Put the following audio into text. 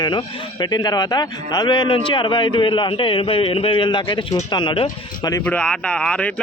నేను పెట్టిన తర్వాత 40,000 నుంచి 65,000 అంటే 80,000 దాకా అయితే చూస్తున్నాడు. మరి ఇప్పుడు ఆ రేట్లో.